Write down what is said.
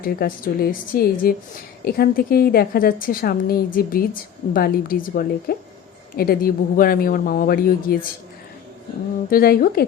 কাছে চলে এসেছি। এই যে এখান থেকেই দেখা যাচ্ছে সামনে এই যে ব্রিজ, বালি ব্রিজ বলে একে। এটা দিয়ে বহুবার আমি আমার মামা বাড়িও গিয়েছি। তো যাই হোক।